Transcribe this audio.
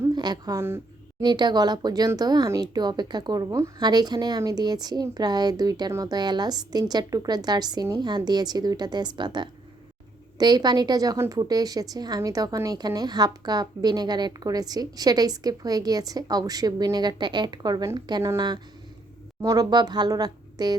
এখন চিনিটা গলা পর্যন্ত আমি একটু অপেক্ষা করব। আর এখানে আমি দিয়েছি প্রায় 2টার মতো এলাচ, 3-4 টুকরা দারচিনি, আর দিয়েছি 2টা তেজপাতা। তো এই পানিটা যখন ফুটে এসেছে আমি তখন এখানে half cup vinegar add করেছি। সেটা স্কিপ হয়ে গিয়েছে, অবশ্যই ভিনেগারটা অ্যাড করবেন, কেননা মোরব্বা ভালো রাখতে।